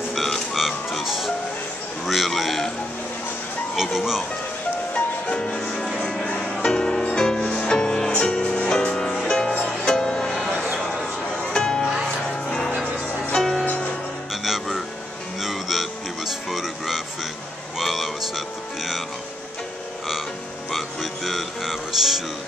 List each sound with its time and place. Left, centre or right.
0.1 s music: centre
2.0 s speech: centre
3.7 s speech: centre
4.9 s music: left
11.5 s music: centre
13.3 s music: centre
14.3 s music: centre
20.7 s music: centre